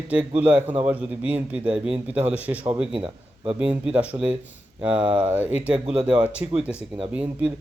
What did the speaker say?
ট্যাগগুলো এখন আবার যদি বিএনপি দেয়, বিএনপি তাহলে শেষ হবে কিনা, বা বিএনপির আসলে এই ট্যাগগুলো দেওয়া ঠিক হইতেছে কিনা, বিএনপির।